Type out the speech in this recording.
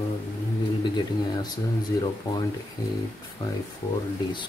We will be getting as 0.854 d.